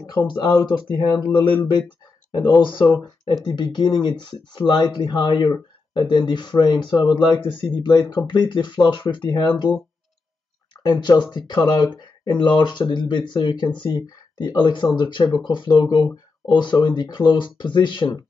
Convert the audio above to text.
It comes out of the handle a little bit, and also at the beginning it's slightly higher than the frame. So I would like to see the blade completely flush with the handle and just the cutout enlarged a little bit so you can see the Alexander Cheburkov logo also in the closed position.